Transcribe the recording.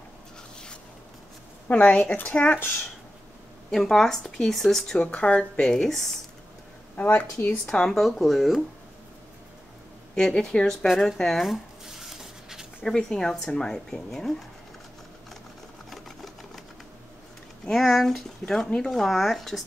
When I attach embossed pieces to a card base, I like to use Tombow glue. It adheres better than everything else in my opinion. And you don't need a lot, just